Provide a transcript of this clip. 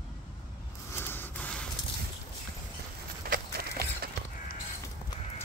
(no speech)